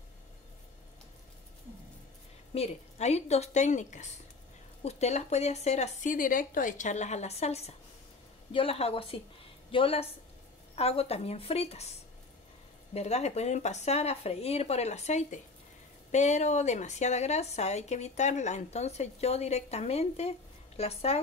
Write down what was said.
Mire, hay dos técnicas. Usted las puede hacer así directo a echarlas a la salsa. Yo las hago así. Yo las hago también fritas, ¿verdad? Se pueden pasar a freír por el aceite, pero demasiada grasa, hay que evitarla. Entonces yo directamente las hago.